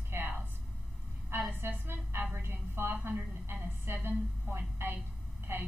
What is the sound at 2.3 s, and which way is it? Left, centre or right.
A woman's voice, right.